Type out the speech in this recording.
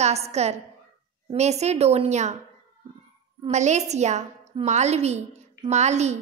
Madagascar, Macedonia, Malaysia, Malawi, Mali.